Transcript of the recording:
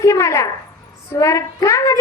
की मला स्वर्गामध्ये.